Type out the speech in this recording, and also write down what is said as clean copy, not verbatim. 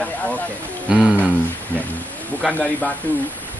Oke. Bukan dari batu.